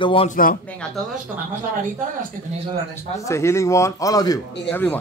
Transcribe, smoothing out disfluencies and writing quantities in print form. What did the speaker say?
The wands now. Venga, todos tomamos la varita, las que tenéis dolor de espalda. Say healing wand, all of you, Y everyone.